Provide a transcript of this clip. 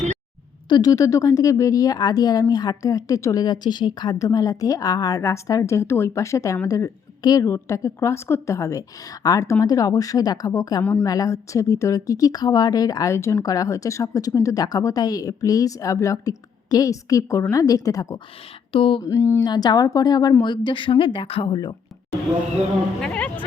তো জুতোর দোকান থেকে বেরিয়ে আদি আর আমি হাঁটতে হাঁটতে চলে যাচ্ছি সেই খাদ্য মেলাতে। আর রাস্তার যেহেতু ওই পাশে, তাই আমাদেরকে রোডটাকে ক্রস করতে হবে। আর তোমাদের অবশ্যই দেখাবো কেমন মেলা হচ্ছে, ভিতরে কি কি খাবারের আয়োজন করা হয়েছে, সব কিছু কিন্তু দেখাবো। তাই প্লিজ ব্লগটিকে স্কিপ করো না, দেখতে থাকো। তো যাওয়ার পরে আবার ময়ূখদের সঙ্গে দেখা হলো। দেখা যাচ্ছে।